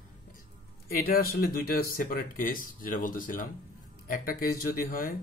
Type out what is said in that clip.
এটা আসলে দুইটা সেপারেট কেস যেটা বলতেছিলাম। একটা কেস যদি হয়।